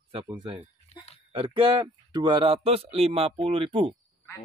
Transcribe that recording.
Bonsai. Harga 250.000.